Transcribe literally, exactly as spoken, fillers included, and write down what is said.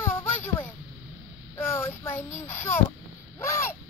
What are you wearing? Oh, it's my new short. What?